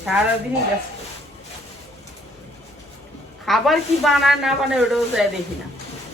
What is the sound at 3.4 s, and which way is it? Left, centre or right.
A woman's voice, centre.